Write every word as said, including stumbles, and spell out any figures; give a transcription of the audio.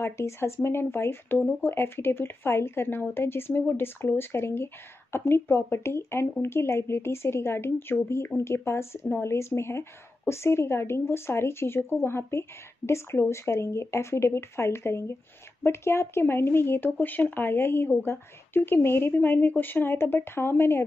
Parties husband and wife दोनों को affidavit file करना होता है, जिसमें वो डिस्क्लोज करेंगे अपनी प्रॉपर्टी एंड उनकी लाइबिलिटी से रिगार्डिंग जो भी उनके पास नॉलेज में है उससे रिगार्डिंग वो सारी चीज़ों को वहाँ पे डिस्क्लोज करेंगे, एफिडेविट फाइल करेंगे। बट क्या आपके माइंड में ये तो क्वेश्चन आया ही होगा, क्योंकि मेरे भी माइंड में क्वेश्चन आया था, बट हाँ मैंने।